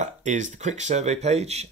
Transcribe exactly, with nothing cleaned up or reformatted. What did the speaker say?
That is the quick survey page.